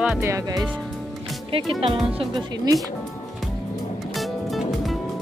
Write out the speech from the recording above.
Ya guys. Oke, kita langsung ke sini.